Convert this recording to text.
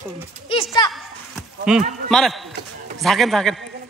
মারেন, ঝাঁকেন ঝাঁকেন।